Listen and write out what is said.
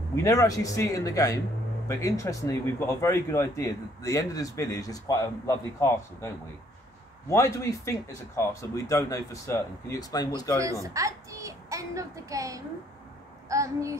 We never actually see it in the game, but interestingly, we've got a very good idea that the end of this village is quite a lovely castle, don't we? Why do we think it's a castle? We don't know for certain. Can you explain what's going on? Because at the end of the game, you